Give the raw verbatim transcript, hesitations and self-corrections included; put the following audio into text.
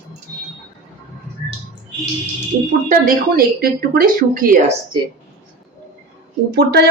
উপরটা দেখুন একটু একটু করে শুকিয়ে আসছে। উপরটা।